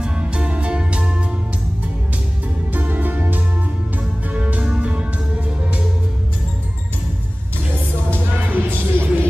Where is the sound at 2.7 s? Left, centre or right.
Right.